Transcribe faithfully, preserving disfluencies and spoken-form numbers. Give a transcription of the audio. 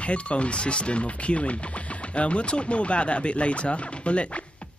Headphone system of cueing. Um, we'll talk more about that a bit later. We'll let